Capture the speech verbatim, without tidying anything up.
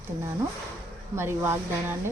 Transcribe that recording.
చెప్తున్నాను. మరి వాగ్దానాన్ని.